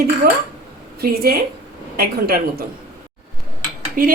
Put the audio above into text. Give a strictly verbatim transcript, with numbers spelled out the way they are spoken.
দিব ফ্রিজে এক ঘন্টার মতন। ফিরে।